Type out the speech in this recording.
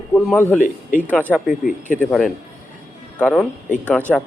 গোলমাল হলে এই কাঁচা পেঁপে খেতে পারেন, কারণ এই কাঁচা।